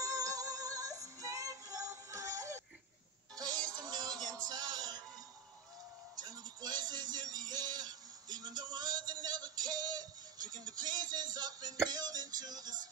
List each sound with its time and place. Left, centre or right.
0.0 s synthetic singing: right
3.7 s music: right
6.2 s a sound: right
9.2 s music: right